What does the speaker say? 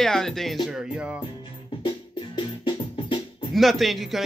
Out of danger, y'all. Nothing you can.